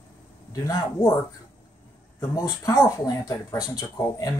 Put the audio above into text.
do not work. The most powerful antidepressants are called